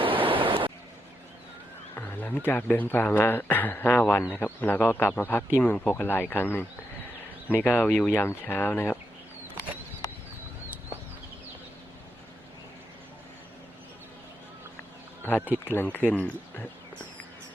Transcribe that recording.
หลังจากเดินป่ามา 5 วันนะครับเราก็กลับมาพักที่เมืองโพคาราอีกครั้งหนึ่ง นี่ก็วิวยามเช้านะครับ พระอาทิตย์กำลังขึ้น